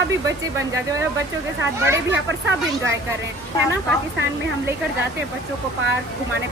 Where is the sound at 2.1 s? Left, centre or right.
Right.